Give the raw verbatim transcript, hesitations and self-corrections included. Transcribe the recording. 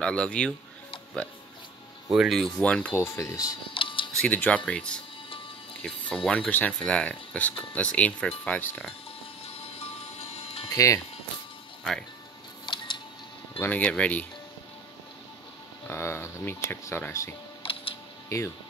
I love you, but we're gonna do one pull for this. See the drop rates. Okay, for one percent for that. Let's go, let's aim for a five star. Okay. All right. We're gonna get ready. Uh, let me check this out actually. Ew.